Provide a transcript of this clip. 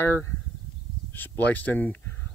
Spliced in.